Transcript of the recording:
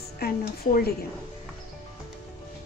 And fold again.